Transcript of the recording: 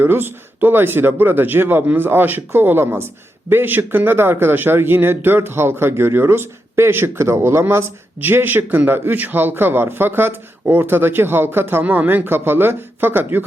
Görüyoruz. Dolayısıyla burada cevabımız A şıkkı olamaz. B şıkkında da arkadaşlar yine 4 halka görüyoruz. B şıkkı da olamaz. C şıkkında 3 halka var fakat ortadaki halka tamamen kapalı. Fakat